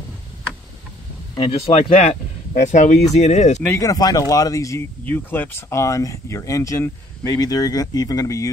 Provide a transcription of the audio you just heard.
And just like that, that's how easy it is. Now you're gonna find a lot of these Uclips on your engine. Maybe they're even gonna be